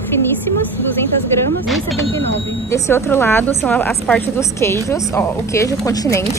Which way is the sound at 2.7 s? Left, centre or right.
Centre.